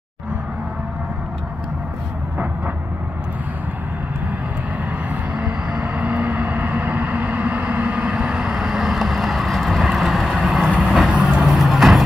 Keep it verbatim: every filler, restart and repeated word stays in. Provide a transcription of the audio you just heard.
(no speech)